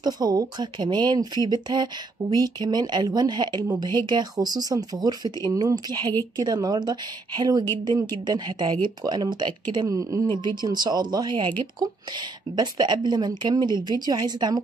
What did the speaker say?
تفوقها كمان في بيتها وكمان ألوانها المبهجة خصوصا في غرفة النوم. في حاجات كده النهاردة حلوة جدا جدا هتعجبكم، أنا متأكدة من ان الفيديو ان شاء الله هيعجبكم. بس قبل ما نكمل الفيديو عايزة ادعمكم.